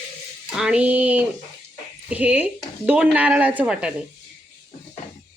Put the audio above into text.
आणि हे 2 नारळाचं वाटण आहे.